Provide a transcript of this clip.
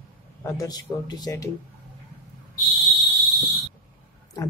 Other security setting.